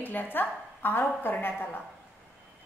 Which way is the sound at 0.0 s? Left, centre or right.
Left.